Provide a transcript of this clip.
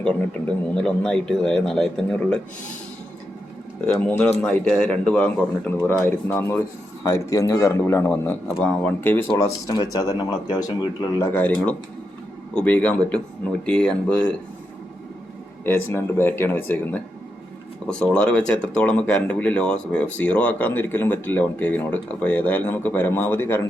കുറഞ്ഞിട്ടുണ്ട്. മൂന്നിലൊന്നായിട്ട്, അതായത് 4500-ൽ മൂന്നിലൊന്നായിട്ട് രണ്ട് ഭാഗം കുറഞ്ഞിട്ടുണ്ട്. വെറും 1400, 1500 കറണ്ട് ബില്ലാണ് വന്നത്. അപ്പോൾ 1 kV solar system വെച്ചാൽ തന്നെ നമ്മൾ അത്യാവശ്യം വീട്ടിലുള്ള കാര്യങ്ങളും ഉപയോഗിക്കാൻ പറ്റും. 150 എച്ചിന് രണ്ട് ബാറ്ററിയാണ് വെച്ചേക്കുന്നത്. അപ്പോൾ സോളാർ വെച്ച് എത്രത്തോളം നമുക്ക് current bill law, zero ആക്കാമെന്ന് ഒരിക്കലും പറ്റില്ല 1 kVനോട്. അപ്പോൾ ഏതായാലും നമുക്ക് പരമാവധി കറണ്ട്.